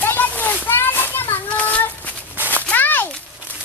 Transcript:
Đây là nhiều xe lên nha mọi người. Đây.